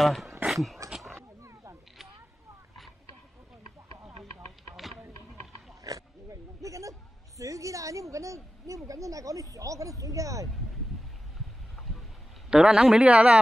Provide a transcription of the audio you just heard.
你跟他收起来，你不跟他来搞，你笑，跟他收起来。得了，啷没厉害了。